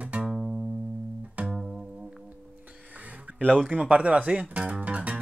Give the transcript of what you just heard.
Y la última parte va así.